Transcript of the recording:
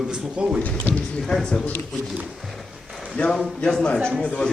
Вислуховують, усміхаються або щось поділять. Я знаю, чому я до вас.